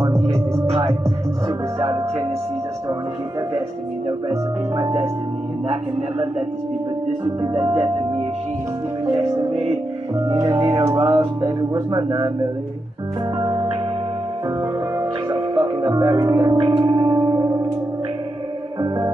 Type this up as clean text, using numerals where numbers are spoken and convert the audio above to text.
Hit this pipe. Suicidal tendencies are starting to get the best of me. No recipe's my destiny, and I can never let this be. But this would be the death of me if she ain't sleeping next to me. Nina, Nina Ross, baby, where's my 9 milli? 'Cause I'm fucking up everything.